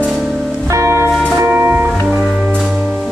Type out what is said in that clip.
(no speech)